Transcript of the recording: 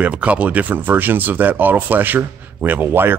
We have a couple of different versions of that Autoflasher. We have a wire